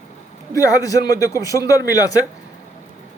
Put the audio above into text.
দুই হাদিসের মধ্যে খুব সুন্দর মিল আছে।